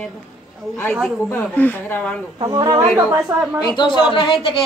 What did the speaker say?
Ay, discúlpame porque estás grabando. Estamos grabando para esos hermanos. Entonces otra gente que